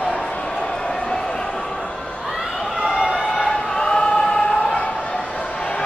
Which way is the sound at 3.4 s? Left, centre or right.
Centre.